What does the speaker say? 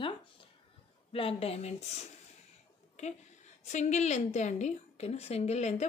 Black diamonds. Okay, single లెంతే అండి. ఓకేనా, single లెంతే.